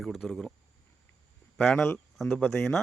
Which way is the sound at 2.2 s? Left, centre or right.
Left.